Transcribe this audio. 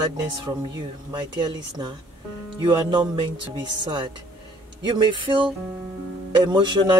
Sadness from you, my dear listener. You are not meant to be sad. You may feel emotional.